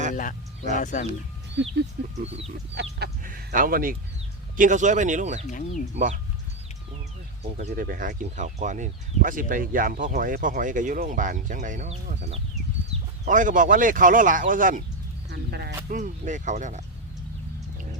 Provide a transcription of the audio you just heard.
ละว่าซั่น เอาวันนี้กินข้าวสวยไปนี่ลุงนะ ยัง บ่โอ้ยผมก็สิได้ไปหากินข้าวก่อนนี่ว่าสิไปยามพ่อหอยพ่อหอยก็อยู่โรงพยาบาลจังไดเนาะซั่นเนาะพ่อหอยก็บอกว่าเลขเข้าแล้วล่ะว่าซั่น หันก็ได้ เลขเข้าแล้วล่ะ